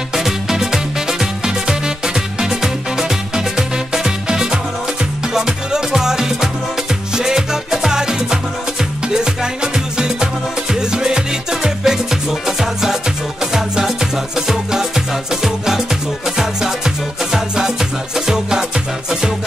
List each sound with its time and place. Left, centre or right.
0.1 s music: centre